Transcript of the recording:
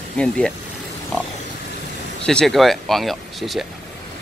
面店。好，谢谢各位网友，谢谢。